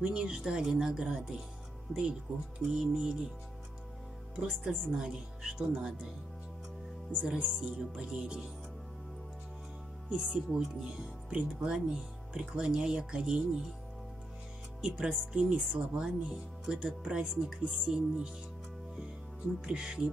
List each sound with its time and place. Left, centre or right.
0.0 s speech: centre
2.7 s speech: centre
4.4 s speech: centre
7.1 s speech: centre
10.0 s speech: centre
14.8 s speech: centre
16.0 s speech: centre
19.6 s speech: centre